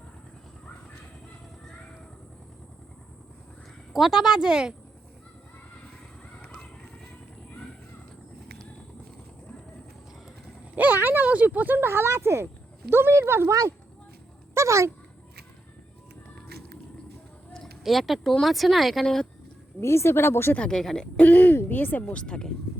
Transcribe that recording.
কটা বাজে? এই আয় না মৌসি, প্রচন্ড হাওয়া আছে, 2 মিনিট বস ভাই, তাই। এই একটা টোম আছে না, এখানে বিএসএফ এরা বসে থাকে, এখানে বিএসএফ বসে থাকে।